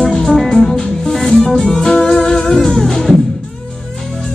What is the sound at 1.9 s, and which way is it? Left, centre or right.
Music, centre.